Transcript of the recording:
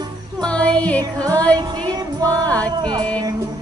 ไม่เคยคิดว่าเก่ง